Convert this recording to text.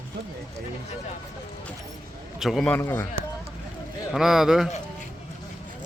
저거만 하는 거다. 하나, 둘.